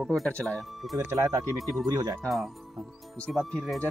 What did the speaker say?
Rotavator चलाया। Rotavator चलाया ताकि मिट्टी भुरभुरी हो जाए। हाँ। उसके बाद फिर रेजर।